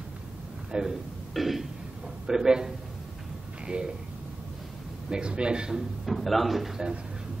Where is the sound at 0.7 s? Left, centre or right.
Centre.